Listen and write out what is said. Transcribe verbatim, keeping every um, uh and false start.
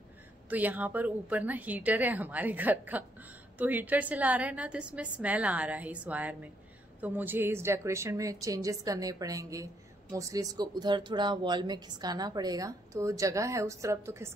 तो यहाँ पर ऊपर ना हीटर है हमारे घर का, तो हीटर चला रहा है ना, तो इसमें स्मेल आ रहा है इस वायर में। तो मुझे इस डेकोरेशन में चेंजेस करने पड़ेंगे, मोस्टली इसको उधर थोड़ा वॉल में खिसकाना पड़ेगा, तो जगह है उस तरफ तो खिसका।